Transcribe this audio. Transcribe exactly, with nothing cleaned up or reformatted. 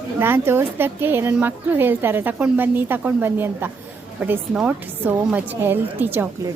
ನಾನು ತೋರಿಸ್ದಕ್ಕೆ ನನ್ನ ಮಕ್ಕಳು ಹೇಳ್ತಾರೆ, ತಗೊಂಡು ಬನ್ನಿ, ತಗೊಂಡು ಬನ್ನಿ ಅಂತ. But it's not so much healthy chocolate.